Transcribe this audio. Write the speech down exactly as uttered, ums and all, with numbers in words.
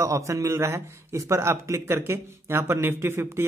Option मिल रहा है, इस पर आप क्लिक करके यहाँ पर निफ्टी फिफ्टी।